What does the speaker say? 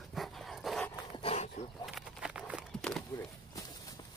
Все. Гуляй.